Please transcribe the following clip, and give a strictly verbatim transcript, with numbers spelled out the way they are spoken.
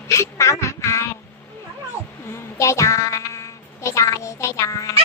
Tắm hả? À. Ừ, chơi trò, chơi trò gì, chơi trò.